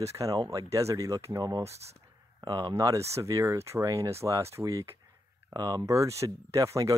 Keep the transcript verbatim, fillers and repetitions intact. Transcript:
Just kind of like deserty looking almost. Um, not as severe terrain as last week. Um, birds should definitely go.